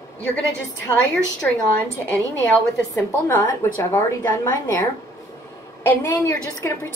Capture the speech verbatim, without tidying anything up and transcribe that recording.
You're gonna just tie your string on to any nail with a simple knot, which I've already done mine there. And then you're just gonna pretend